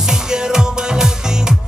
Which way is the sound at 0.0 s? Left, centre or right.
Centre.